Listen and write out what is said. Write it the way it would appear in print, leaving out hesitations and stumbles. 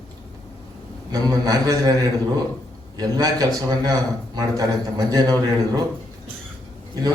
ನಮ್ಮ ನಾಗರಾಜರಾಯರು ಹೇಳಿದ್ರು, ಎಲ್ಲ ಕೆಲಸವನ್ನ ಮಾಡ್ತಾರೆ ಅಂತ. ಮಂಜಯ್ಯನವರು ಹೇಳಿದ್ರು. ಇನ್ನೊಂದು.